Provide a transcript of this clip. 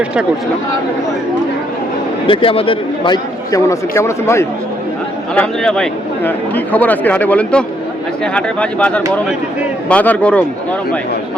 চেষ্টা করছিলাম। দেখি আমাদের ভাই কেমন আছেন, কেমন আছেন ভাই? আলহামদুলিল্লাহ ভাই। হ্যাঁ, কি খবর আজকের হাটে বলেন তো? আজকে হাটের বাজার গরম একটু। বাজার গরম। গরম ভাই।